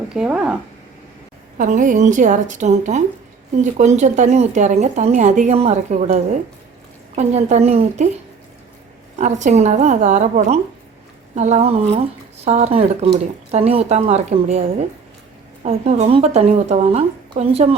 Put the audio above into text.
ஓகேவா? பாருங்கள், இஞ்சி அரைச்சிட்டு வந்துட்டேன். இஞ்சி கொஞ்சம் தண்ணி ஊற்றி அரைங்க, தண்ணி அதிகமாக அரைக்கக்கூடாது. கொஞ்சம் தண்ணி ஊற்றி அரைச்சிங்கன்னா தான் அது அரைப்படும், நல்லாவும் நம்ம சாரம் எடுக்க முடியும். தண்ணி ஊற்றாமல் அரைக்க முடியாது. அதுக்கு ரொம்ப தண்ணி ஊற்ற வேணாம், கொஞ்சம்.